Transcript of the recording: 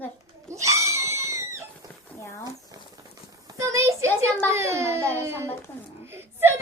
Ya. Sana işi Sen baktın mı? Berra, sen baktın mı? Sana.